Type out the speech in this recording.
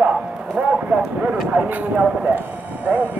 スモークが切れるタイミングに合わせて全。